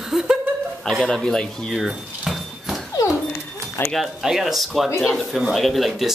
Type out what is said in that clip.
I gotta be like here. I gotta squat down to film her. I gotta be like this.